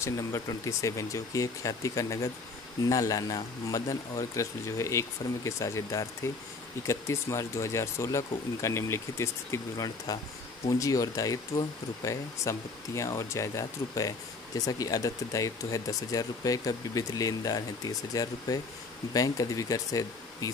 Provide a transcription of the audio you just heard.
Question number 27 जो कि है ख्याति का नगद न लाना। मदन और कृष्ण जो है एक फर्म के साझेदार थे। 31 मार्च 2016 को उनका निम्नलिखित स्थिति विवरण था। पूंजी और दायित्व रुपए, संपत्तियां और जायदाद रुपए। जैसा कि आदत दायित्व है 10,000 रुपये का, विविध लेनदार है 30,000 रुपये, बैंक अधिविकर्ष है।